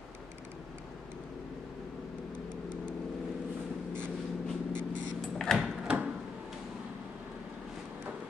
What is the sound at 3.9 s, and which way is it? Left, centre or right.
Vehicle, left.